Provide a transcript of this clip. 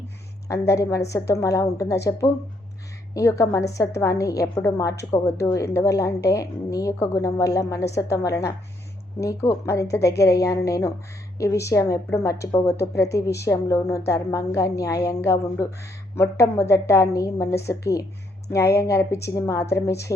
అందరి మనస్తత్వం అలా ఉంటుందా చెప్పు? నీ యొక్క మనస్తత్వాన్ని ఎప్పుడూ మార్చుకోవద్దు. ఎందువల్ల అంటే నీ యొక్క గుణం వల్ల, మనస్తత్వం వలన నీకు మరింత దగ్గరయ్యాను నేను. ఈ విషయం ఎప్పుడు మర్చిపోవద్దు. ప్రతి విషయంలోనూ ధర్మంగా, న్యాయంగా ఉండు. మొట్టమొదట నీ మనసుకి న్యాయంగా అనిపించింది మాత్రమే.